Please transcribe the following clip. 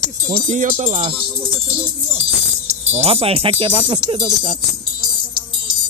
Uma aqui e outra lá. Ó, rapaz, vai quebrar a amortecedor do carro.